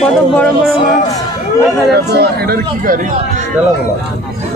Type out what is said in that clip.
কত বড় বড় মাছ দেখা যাচ্ছে। এটার কি গাড়ি?